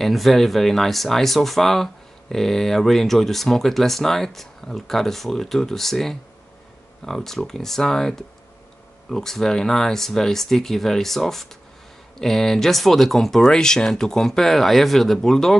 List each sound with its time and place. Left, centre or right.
0.0 s speech: centre